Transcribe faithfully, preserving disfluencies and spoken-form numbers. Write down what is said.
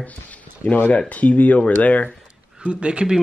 You know, I got T V over there. Who they could be.